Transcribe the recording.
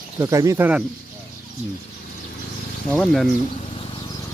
ตัวไก่มีเท่านั้น ว่ามันนั่น